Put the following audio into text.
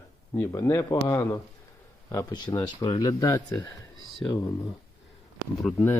Ніби непогано, а починаєш переглядатися, все воно брудне.